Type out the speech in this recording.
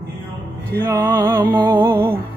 Ti amo.